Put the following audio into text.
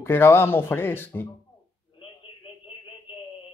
Che eravamo freschi. Legge.